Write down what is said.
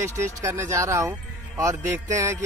Test करने जा रहा हूँ और देखते हैं कि।